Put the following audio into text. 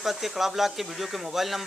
जनपद के कड़ा ब्लॉक के बीडीओ के मोबाइल नंबर।